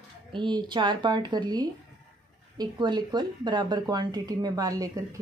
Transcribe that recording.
ये 4 पार्ट कर लिए, इक्वल इक्वल बराबर क्वांटिटी में बाल लेकर के।